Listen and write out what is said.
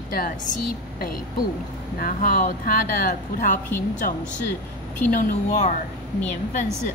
的西北部，然后它的葡萄品种是 Pinot Noir，年份是。